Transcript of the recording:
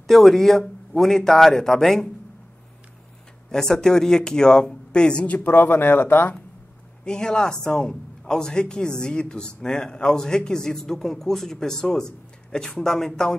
Teoria unitária, tá bem? Essa teoria aqui, ó, pezinho de prova nela, tá? Em relação aos requisitos, né, aos requisitos do concurso de pessoas, é de fundamental